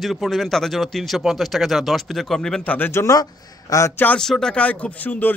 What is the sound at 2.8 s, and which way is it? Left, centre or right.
Speech, left.